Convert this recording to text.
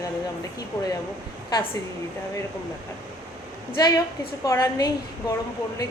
গেল জামাটা, কী পরে যাবো, কাচতে দিয়ে দিতে হবে, এরকম ব্যাপার। যাই হোক, কিছু করার নেই, গরম পড়লে।